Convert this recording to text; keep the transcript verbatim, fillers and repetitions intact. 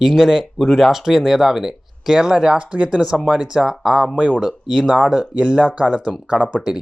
ഇങ്ങനെ ഒരു രാഷ്ട്രീയ നേതാവിനെ കേരള രാഷ്ട്രീയത്തിന് സമ്മാനിച്ച ആ അമ്മയോട് ഈ നാട് എല്ലാ കാലത്തും കടപ്പെട്ടിരിക്കും.